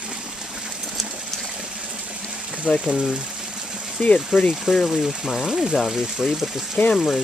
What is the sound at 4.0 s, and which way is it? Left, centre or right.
Speech, left.